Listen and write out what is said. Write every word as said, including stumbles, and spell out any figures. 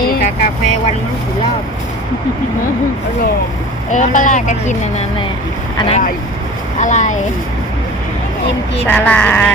กากาแฟวันไม่รู้กี่รอบ เออปลาร้าก็กินในนั้นแหละอันนั้น อะไร กินกิน สาลาย